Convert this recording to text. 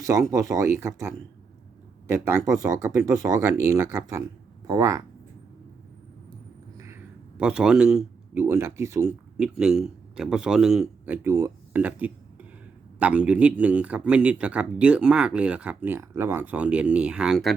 2 พศอีกครับท่าน แต่ต่างพศก็เป็นพศกันเองละครับท่าน เพราะว่าพศหนึ่งอยู่อันดับที่สูงนิดหนึ่งแต่พศหนึ่งก็อยู่อันดับที่ ต่ำอยู่นิดหนึ่งครับไม่นิดนะครับ เยอะมากเลยละครับเนี่ยระหว่างสองเหรียญนี่ห่างกัน